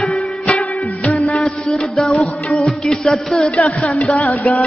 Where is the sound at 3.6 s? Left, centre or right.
Left.